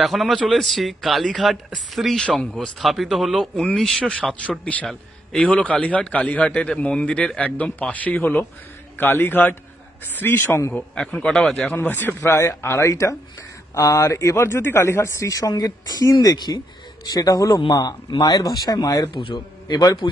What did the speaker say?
এখন আমরা চলে এসেছি কালীঘাট স্ত্রী সংঘ, স্থাপিত হলো 1967 সাল। এই হলো কালীঘাট, কালীঘাটের মন্দিরের একদম পাশেই হলো কালীঘাট স্ত্রী সংঘ। এখন কটা বাজে? এখন বাজে প্রায় 2:30। আর এবার যদি কালীঘাট স্ত্রী সংঘের থিম দেখি, সেটা হলো মা, মায়ের ভাষায় মায়ের পুজো। এবার পুজো।